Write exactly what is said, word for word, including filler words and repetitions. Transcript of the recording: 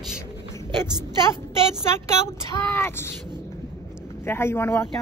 It's the physical touch. Is that how you want to walk down?